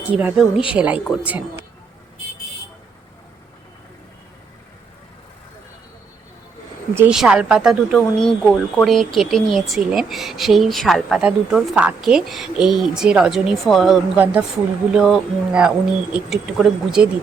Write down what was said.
কিভাবে উনি সেলাই করছেন। যেই শালপাতা দুটো উনি গোল করে কেটে নিয়েছিলেন, সেই শালপাতা দুটোর ফাঁকে এই যে রজনীগন্ধা ফুলগুলো উনি একটু একটু করে গুজে।